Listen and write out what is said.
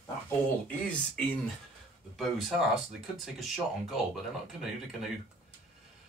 That ball is in the Bohs half, so they could take a shot on goal, but they're not going to. They're going to